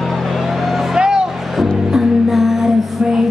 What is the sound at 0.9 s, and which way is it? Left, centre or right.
Music, centre.